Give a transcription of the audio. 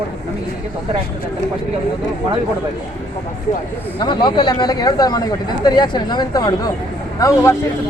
ನಮಗೆ ಹೀಗೆ ತೊಂದರೆ ಆಗ್ತದೆ ಅಂತ ಫಸ್ಟಿಗೆ ಅವರಿಗೆ ಒಂದು ಮನವಿ ಕೊಡಬೇಕು. ನಮ್ಮ ಲೋಕಲ್ MLA 2 ಸಲ ಮನವಿ ಕೊಟ್ಟಿದ್ದು, ಎಂತ ರಿಯಾಕ್ಷನ್? ನಾವೆಂತ ಮಾಡುದು? ನಾವು ವರ್ಷ.